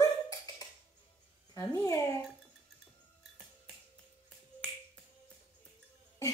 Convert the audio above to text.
Come here.